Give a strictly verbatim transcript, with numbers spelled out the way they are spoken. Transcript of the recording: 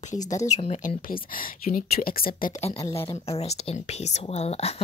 Please, that is Romeo, and please, you need to accept that and let him rest in peace. Well,